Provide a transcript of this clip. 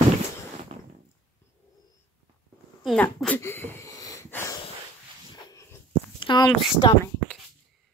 No. On the stomach.